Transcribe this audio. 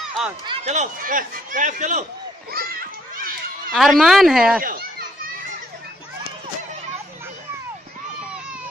चलो चलो। अरमान है।